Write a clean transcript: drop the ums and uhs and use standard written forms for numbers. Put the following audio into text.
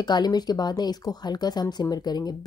काली मिर्च के बाद ना इसको हल्का सा हम सिमर करेंगे।